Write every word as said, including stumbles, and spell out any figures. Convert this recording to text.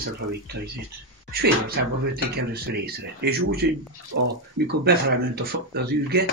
Északra vitte az izét. Svédországban vették először észre. És úgy, hogy a, mikor befele ment a, az űrge,